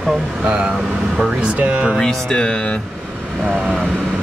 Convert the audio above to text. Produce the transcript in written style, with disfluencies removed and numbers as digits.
Barista. Barista.